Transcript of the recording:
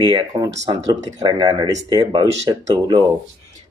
మీ account సంతృప్తికరంగా నడిస్తే భవిష్యత్తులో.